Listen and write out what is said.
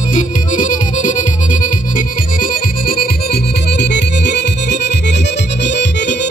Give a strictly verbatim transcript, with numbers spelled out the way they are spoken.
(no speech)